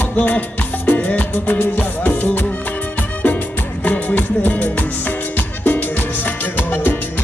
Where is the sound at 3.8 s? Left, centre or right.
Left.